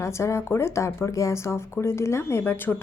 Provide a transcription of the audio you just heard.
নাড়াচাড়া করে তারপর গ্যাস অফ করে দিলাম। এবার ছোট